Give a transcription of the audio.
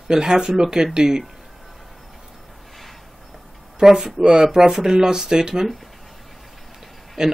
We'll have to look at the profit and loss statement and